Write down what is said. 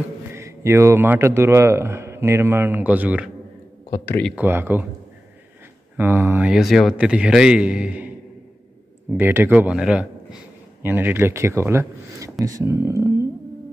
यो माटो दुर्वा निर्माण गजुर कत्रो इको आएको। यो चाहिँ अब त्यतिखेरै भेटेको भनेर यहाँनिर लेखिएको होला।